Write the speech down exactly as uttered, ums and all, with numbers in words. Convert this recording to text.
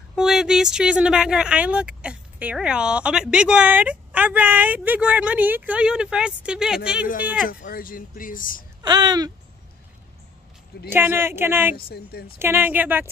With these trees in the background, I look ethereal. Oh my, big word. All right, big word, Monique. Go university, big things Can I have the language of origin, please? Um, can I, can I, sentence, can I get back